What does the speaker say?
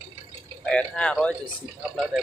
85 170ครับแล้วแต่